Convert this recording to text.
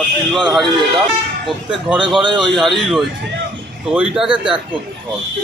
Silver হাঁড়ি, এটা প্রত্যেক ঘরে ঘরে ওই হাঁড়িই রয়েছে, তো ওইটাকে ত্যাগ করতে হবে।